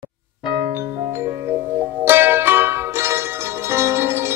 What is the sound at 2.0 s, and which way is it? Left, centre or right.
Music, right.